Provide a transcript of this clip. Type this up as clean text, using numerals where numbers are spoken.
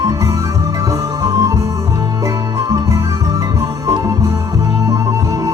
(no speech)